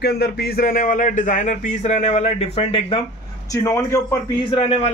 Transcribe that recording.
के अंदर पीस रहने वाला है, डिजाइनर पीस रहने वाला है, डिफरेंट एकदम चिनॉन के ऊपर पीस रहने वाला।